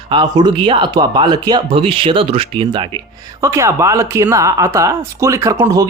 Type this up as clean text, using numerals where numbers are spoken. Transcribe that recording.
ಆ ಹುಡುಗಿಯ ಅಥವಾ ಬಾಲಕಿಯ ಭವಿಷ್ಯದ ದೃಷ್ಟಿಯಿಂದಾಗಿ. ಓಕೆ, ಆ ಬಾಲಕಿಯನ್ನ ಆತ ಸ್ಕೂಲಿಗೆ ಕರ್ಕೊಂಡು ಹೋಗಿ.